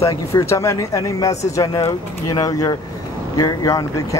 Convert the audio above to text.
Thank you for your time. Any message? I know, you know, you're on a big